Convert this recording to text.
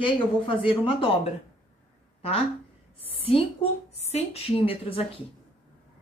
Eu vou fazer uma dobra, tá? 5 centímetros aqui.